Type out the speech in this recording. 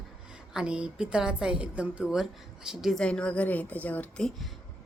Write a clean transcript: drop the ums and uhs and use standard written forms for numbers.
आणि पितळाचा आहे एकदम प्युअर, अशी डिझाईन वगैरे आहे त्याच्यावरती.